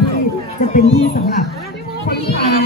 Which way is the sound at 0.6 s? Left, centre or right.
Left.